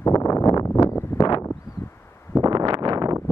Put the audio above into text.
(no speech)